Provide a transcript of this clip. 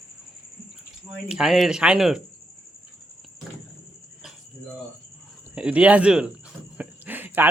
Shainur, Riazul.